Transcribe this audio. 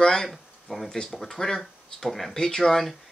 Follow me on Facebook or Twitter. Support me on Patreon.